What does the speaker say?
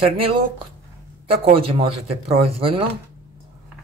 Crni luk takođe možete proizvoljno.